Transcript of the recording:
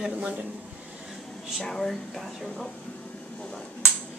I have in London. Shower, bathroom. Oh, hold on.